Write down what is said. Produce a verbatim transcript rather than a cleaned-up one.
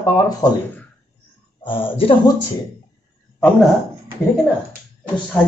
পাওয়ার ফলে যেটা হচ্ছে, আমরা এটাকে না।